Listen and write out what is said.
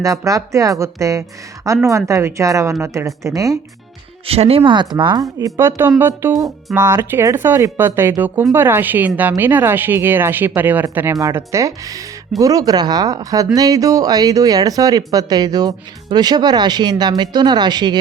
ಪ್ರಾಪ್ತಿ ಆಗುತ್ತೆ ಅನ್ನುವಂಥ ವಿಚಾರವನ್ನು ತಿಳಿಸ್ತೀನಿ. ಶನಿ ಮಹಾತ್ಮ 29 ಮಾರ್ಚ್ 2025 ಕುಂಭರಾಶಿಯಿಂದ ಮೀನರಾಶಿಗೆ ರಾಶಿ ಪರಿವರ್ತನೆ ಮಾಡುತ್ತೆ. ಗುರುಗ್ರಹ 15/5/2025 ವೃಷಭ ರಾಶಿಯಿಂದ ಮಿಥುನ ರಾಶಿಗೆ.